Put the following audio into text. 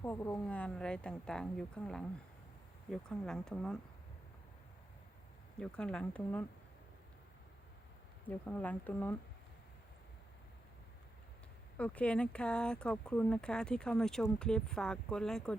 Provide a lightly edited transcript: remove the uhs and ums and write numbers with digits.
พวกโรงงานอะไรต่างๆ อยู่ข้างหลัง อยู่ข้างหลังตรงนั้น อยู่ข้างหลังตรงนั้น อยู่ข้างหลังตรงนั้น โอเคนะคะ ขอบคุณนะคะที่เข้ามาชมคลิปฝากกดไลค์กด